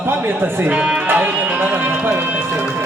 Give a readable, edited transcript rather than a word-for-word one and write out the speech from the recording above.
जपावे तसे, आईने मुलाला जपावे तसे.